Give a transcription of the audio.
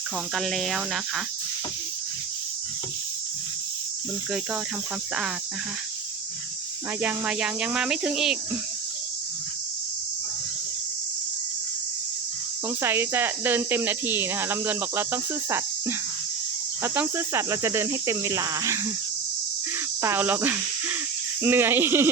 ของกันแล้วนะคะ บุญเกยก็ทำความสะอาดนะคะ มายังมายังยังมาไม่ถึงอีก สงสัยจะเดินเต็มนาทีนะคะลำดวนบอกเราต้องซื่อสัตย์ เราต้องซื่อสัตย์เราจะเดินให้เต็มเวลา เปล่าหรอก เหนื่อย